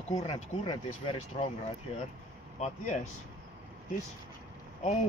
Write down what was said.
Current is very strong right here. But yes, this. Oh.